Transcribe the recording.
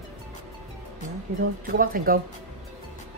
Đó, thì thôi, chúc các bác thành công.